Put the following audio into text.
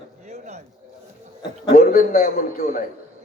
মরবেন না এমন কেউ নাই।